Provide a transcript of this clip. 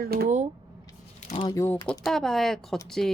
요 꽃다발 겉지.